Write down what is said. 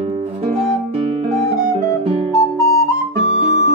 (no speech)